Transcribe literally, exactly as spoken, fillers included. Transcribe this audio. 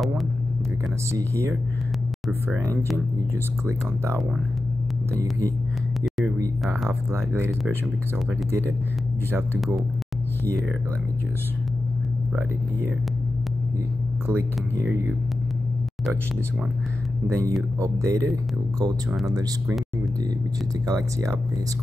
One. You're gonna see here prefer engine, you just click on that one. Then you hit here we uh, have the latest version because I already did it. You just have to go here. Let me just write it here. You click in here, you touch this one, and then you update it. It will go to another screen with the which is the Galaxy app screen.